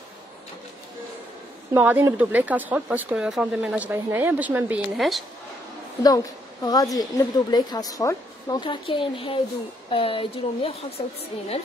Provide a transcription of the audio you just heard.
Bon، غادي نبدو ب les casseroles parce que femme de ménage راهي هنايا باش ما نبينهاش. Donc غادي نبدو ب les casseroles. Donc راه كاين هادو يديروا 195 الف.